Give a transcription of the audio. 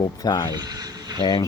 บบทรายแพง